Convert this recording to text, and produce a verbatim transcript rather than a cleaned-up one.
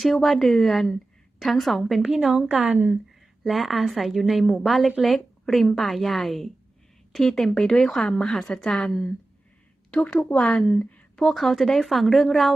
ชื่อว่าเดือน ทั้งสองเป็นพี่น้องกัน และอาศัยอยู่ในหมู่บ้านเล็กๆ ริมป่าใหญ่ ที่เต็มไปด้วยความมหัศจรรย์ ทุกๆวัน พวกเขาจะได้ฟังเรื่องเล่า